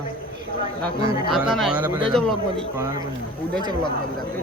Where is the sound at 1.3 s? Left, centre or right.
Centre.